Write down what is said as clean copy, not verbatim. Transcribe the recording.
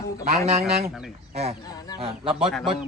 นั่งนั่งนั่ง นั่งนี่ เออ แล้วบ่